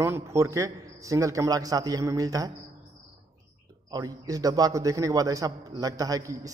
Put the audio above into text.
Drone 4K single camera के साथ ये हमें मिलता है। और इस डब्बा को देखने के बाद ऐसा लगता है कि।